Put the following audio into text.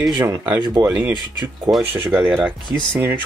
Vejam as bolinhas de costas, galera. Aqui sim a gente